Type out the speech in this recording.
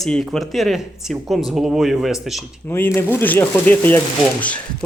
Цієї квартири цілком з головою вистачить. Ну і не буду ж я ходити як бомж.